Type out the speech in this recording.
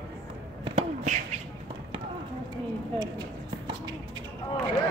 14-30.